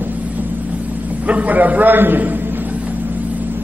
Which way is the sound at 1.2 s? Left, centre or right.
Right.